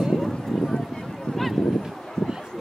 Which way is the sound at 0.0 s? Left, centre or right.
Centre.